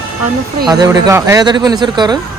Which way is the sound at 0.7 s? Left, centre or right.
Centre.